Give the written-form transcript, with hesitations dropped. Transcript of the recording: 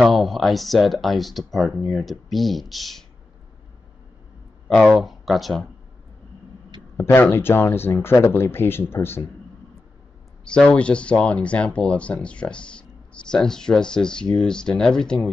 No, I said I used to park near the beach. Oh, gotcha. Apparently John is an incredibly patient person. So we just saw an example of sentence stress. Sentence stress is used in everything we